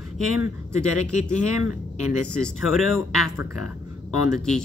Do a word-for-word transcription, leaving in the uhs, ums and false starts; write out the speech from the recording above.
Him, to dedicate to him, and this is Toto Africa on the D J.